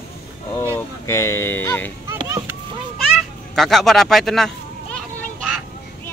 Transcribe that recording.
Oke. Kakak buat apa itu nah?